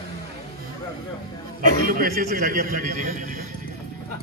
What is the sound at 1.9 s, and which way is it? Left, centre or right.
A man's voice, right.